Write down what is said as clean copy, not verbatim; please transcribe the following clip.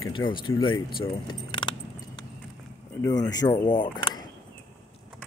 Until it's too late, so I'm doing a short walk.